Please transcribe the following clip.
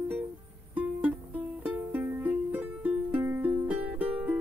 (no speech)